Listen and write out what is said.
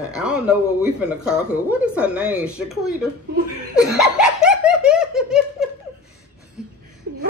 I don't know what we finna call her. What is her name? Shakrita.